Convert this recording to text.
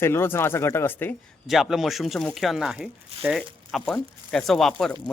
Cellulose नावाचा घटक असते, जे आपलं मशरूमचं मुख्य अन्न आहे, ते आपण त्याचा वापर.